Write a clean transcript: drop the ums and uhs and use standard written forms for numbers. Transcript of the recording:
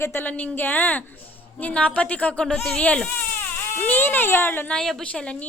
ಆಗತ್ತಲ್ಲ ನಿಂಗೆ, ನಿನ್ನ ಆಪತ್ತಿ ಕರ್ಕೊಂಡು ಹೋಗ್ತೀವಿ. ಹೇಳು, ನೀನೇ ಹೇಳು, ನಾ ಎಬ್ಬಿಸಲ್ಲ. ನೀ.